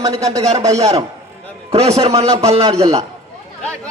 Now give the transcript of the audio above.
మణికంఠ గారు, బయ్యారం, క్రోసూరు మండలం, పల్నాడు జిల్లా.